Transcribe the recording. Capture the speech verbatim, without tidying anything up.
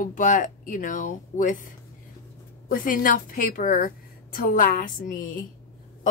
But, you know, with, with enough paper to last me.